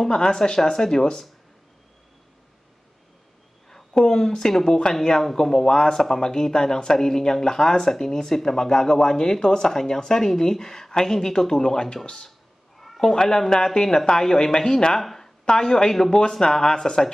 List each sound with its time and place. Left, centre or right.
0.0 s speech: centre
3.9 s speech: centre
12.7 s cat: centre
13.1 s speech: centre
15.0 s a sound: centre
15.4 s speech: centre